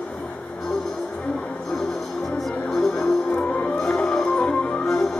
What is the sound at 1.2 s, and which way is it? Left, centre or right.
Music, left.